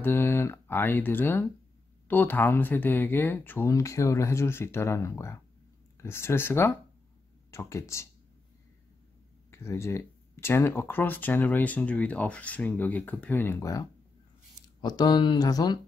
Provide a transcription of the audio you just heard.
받은 아이들은 또 다음 세대에게 좋은 care를 해줄 수 있다라는 거야. 그래서 스트레스가 적겠지. 그래서 이제 across generations with offspring, 여기 그 표현인 거야. 어떤 자손?